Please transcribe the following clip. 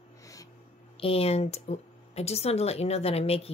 And I just wanted to let you know that I'm making